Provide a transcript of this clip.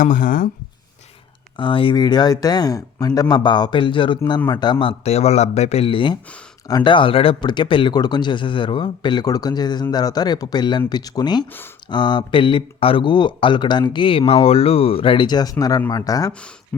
నమః. ఈ వీడియో అయితే అంటే మా బావ పెళ్ళి జరుగుతుందనమాట. మా అత్తయ్య వాళ్ళ అబ్బాయి పెళ్ళి. అంటే ఆల్రెడీ అప్పటికే పెళ్ళి కొడుకుని చేసేసారు. పెళ్ళి కొడుకుని చేసేసిన తర్వాత రేపు పెళ్ళి అనిపించుకుని పెళ్ళి అరుగు అలకడానికి మా వాళ్ళు రెడీ చేస్తున్నారనమాట.